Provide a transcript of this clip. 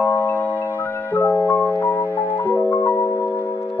(no speech)